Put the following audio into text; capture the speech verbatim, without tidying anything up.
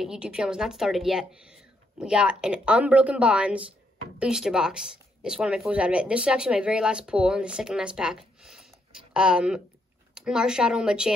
YouTube channel was not started yet. We got an Unbroken Bonds booster box. This is one of my pulls out of it. This is actually my very last pull in the second last pack. Um, Marshadow Machamp.